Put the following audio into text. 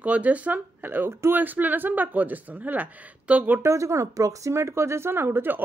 Congestion, two explanation ବା congestion ହେଲା। ତ ଗୋଟେ ହେଉଛି କ'ଣ? ପ୍ରକ୍ସିମେଟ୍ କଜେସନ୍, ଆଉ ଗୋଟେ ହେଉଛି।